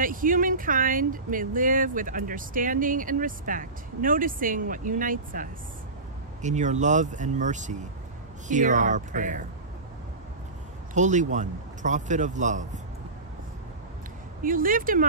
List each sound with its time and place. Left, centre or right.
0.0 s a man's voice: right
11.0 s a man's voice: right
14.4 s speech: right